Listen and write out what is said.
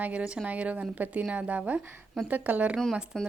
ಚೆನ್ನಾಗಿರೋ ಗಣಪತಿನ ಅದಾವ. ಮತ್ತು ಕಲರ್ನು ಮಸ್ತ್ ಅಂದ್ರೆ.